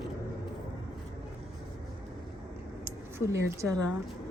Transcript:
ফুলের চারা।